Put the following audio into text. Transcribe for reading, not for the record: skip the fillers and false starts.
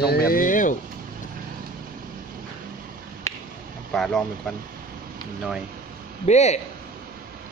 ต้องแบบนี้ น้ำปลาลองไปก่อนหน่อย เบ้